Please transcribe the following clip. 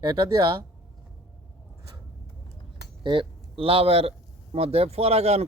এটা দিয়া এ লাউয়ের মধ্যে পরাগায়ন।